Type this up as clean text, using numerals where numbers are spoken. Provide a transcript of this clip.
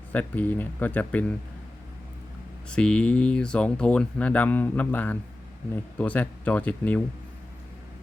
ZP เนี่ยก็จะเป็น สี2โทนนะดำน้ำตาลนี่ตัว Z จอ 7 นิ้ว